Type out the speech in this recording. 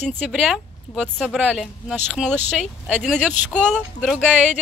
Сентября. Вот собрали наших малышей. Один идет в школу, другая идет.